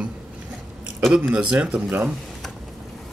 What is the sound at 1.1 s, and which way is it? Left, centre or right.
Speech, centre.